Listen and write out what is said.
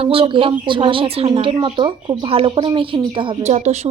গ্রাম পরিমাণে 6-7 মিনিটের মতো খুব ভালো করে মেখে নিতে হবে। যত।